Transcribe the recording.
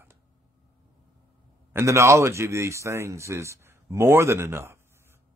And the knowledge of these things is more than enough.